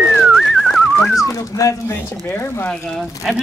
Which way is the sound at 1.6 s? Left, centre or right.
Left.